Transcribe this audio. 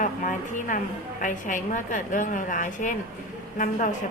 ดอกไม้ที่นำไปใช้เมื่อเกิดเรื่องร้ายๆ เช่น นำดอกช